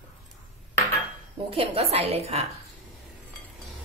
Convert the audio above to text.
หมูเค็มก็ใส่เลยค่ะ